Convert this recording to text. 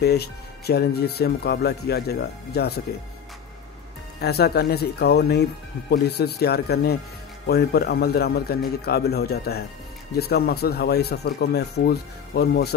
पेश चैलेंजेस से मुकाबला किया जा सके। ऐसा करने से इकाओ नई पॉलिसीज तैयार करने और इन पर अमल दरामद करने के काबिल हो जाता है, जिसका मकसद हवाई सफ़र को महफूज और मौसर।